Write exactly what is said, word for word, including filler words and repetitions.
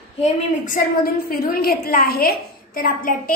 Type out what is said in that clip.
हे मी मिक्सरमधून फिरून घेतलं आहे. तर आपल्या.